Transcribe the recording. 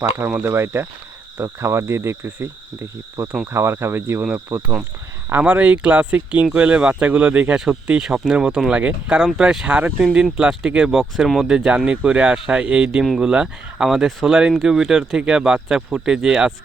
পাঠার মধ্যে বাড়িটা। তো খাবার দিয়ে দেখতেছি, দেখি প্রথম খাবার খাবে, জীবনের প্রথম। আমার এই ক্লাসিক কিং কোয়েলের বাচ্চাগুলো দেখা সত্যিই স্বপ্নের মতন লাগে, কারণ প্রায় 3.5 দিন প্লাস্টিকের বক্সের মধ্যে জার্নি করে আসা এই ডিমগুলা আমাদের সোলার ইনকিউবেটর থেকে বাচ্চা ফুটে যে আজকে।